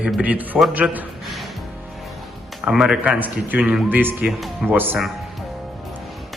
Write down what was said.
Гібрид Forged, американські тюнінг диски Vossen.